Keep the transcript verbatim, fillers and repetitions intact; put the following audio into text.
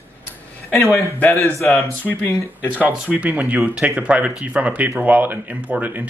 Anyway, that is um, sweeping. It's called sweeping when you take the private key from a paper wallet and import it into